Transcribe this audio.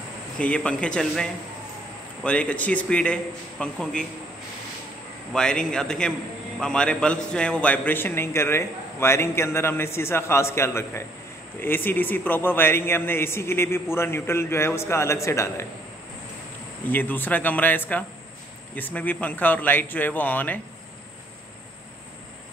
देखिए ये पंखे चल रहे हैं और एक अच्छी स्पीड है पंखों की। वायरिंग आप देखें, हमारे बल्ब जो हैं वो वाइब्रेशन नहीं कर रहे। वायरिंग के अंदर हमने इस चीज़ का ख़ास ख्याल रखा है। तो AC DC proper wiring है। हमने AC के लिए भी पूरा न्यूट्रल जो है उसका अलग से डाला है। ये दूसरा कमरा है इसका, इसमें भी पंखा और लाइट जो है वो ऑन है।